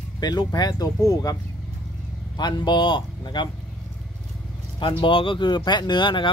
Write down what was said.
เป็นลูกแพะตัวผู้ครับ พันบอนะครับ พันบอก็คือแพะเนื้อนะครับ